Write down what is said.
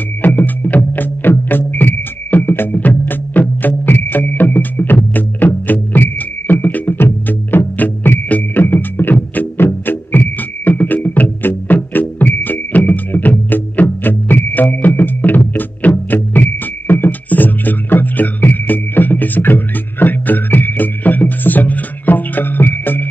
Soul funk of love is calling my body. The soul funk of love.